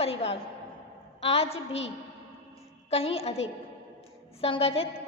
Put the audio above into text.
परिवार आज भी कहीं अधिक संगठित।